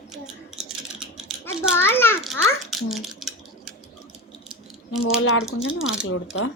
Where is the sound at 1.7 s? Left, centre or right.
Centre.